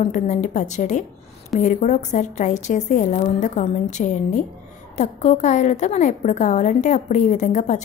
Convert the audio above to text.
ఉంటుందండి పచ్చడి. మీరు కూడా ఒకసారి ట్రై చేసి ఎలా ఉందో కామెంట్ చేయండి. తక్కువ కాయలతో మనం ఎప్పుడు కావాలంటే అప్పుడు ఈ విధంగా పచ్చడి.